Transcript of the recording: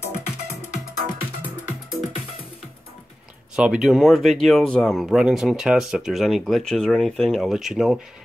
So I'll be doing more videos, running some tests. If there's any glitches or anything, I'll let you know.